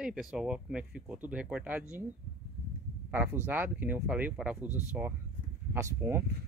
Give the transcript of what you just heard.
Aí, pessoal, ó como é que ficou. Tudo recortadinho, parafusado, que nem eu falei, o parafuso só as pontas.